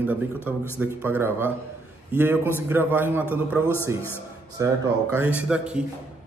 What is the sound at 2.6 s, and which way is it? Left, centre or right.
A man's voice, centre.